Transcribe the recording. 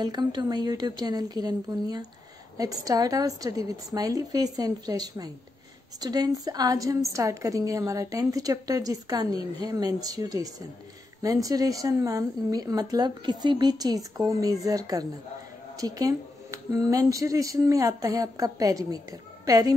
Welcome to my YouTube channel Kiran Poonia. Let's start our study with smiley face and fresh mind. Students, आज हम start करेंगे हमारा 10th chapter जिसका name है mensuration. Mensuration मतलब किसी भी चीज़ को मेज़र करना, ठीक है। मेंसुरेशन में आता है आपका पेरीमीटर।